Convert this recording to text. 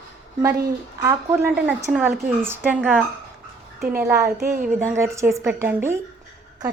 మరి ఆకుకూరలు అంటే నచ్చిన వాళ్ళకి ఇష్టంగా తినేలా అయితే ఈ విధంగా అయితే చేసి పెట్టండి.